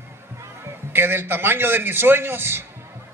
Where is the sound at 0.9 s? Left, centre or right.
Right.